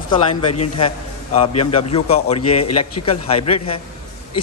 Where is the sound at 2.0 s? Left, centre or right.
Centre.